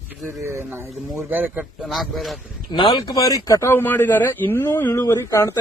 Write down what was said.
ಇದು ರೀ ಇದು ಮೂರ್ ಬೇರೆ ಕಟ್, ನಾಲ್ಕು ಬೇರೆ ಹಾಕ್ರಿ. ನಾಲ್ಕು ಬಾರಿ ಕಟಾವು ಮಾಡಿದ್ದಾರೆ, ಇನ್ನೂ ಇಳುವರಿ ಕಾಣ್ತಾ.